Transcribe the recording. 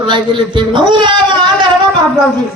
लाई दिले ते। हूँ रे, मग अंधारामा बाप लावती।